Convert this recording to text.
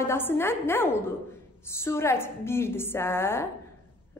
Qaydası nə oldu? Sürət 1-dirsə,